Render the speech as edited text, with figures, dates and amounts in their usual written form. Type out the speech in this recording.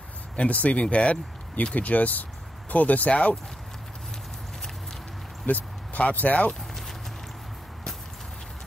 And the sleeping pad, you could just pull this out. This pops out.